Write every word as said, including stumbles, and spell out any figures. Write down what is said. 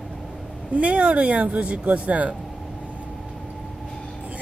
ねおるやん、藤子さん。